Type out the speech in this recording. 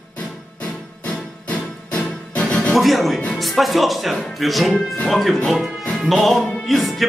Уверуй, спасешься, твержу вновь и вновь, но он изгиб.